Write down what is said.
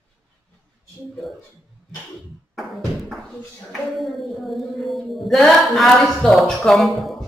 G, ali s točkom.